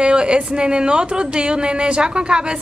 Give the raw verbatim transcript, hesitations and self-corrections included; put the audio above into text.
Esse neném no outro dia, o neném já com a cabeça.